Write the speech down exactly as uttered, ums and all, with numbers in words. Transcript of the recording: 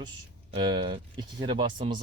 Ee, iki kere bastığımızda.